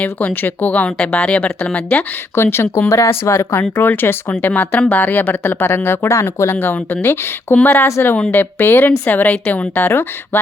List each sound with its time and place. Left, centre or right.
0.0 s speech: left